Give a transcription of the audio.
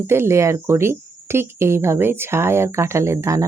Layer করি, ঠিক এইভাবে ছাই আর কাঁঠালের দানা।